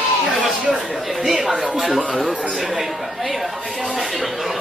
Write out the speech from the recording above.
少しあれなんですね。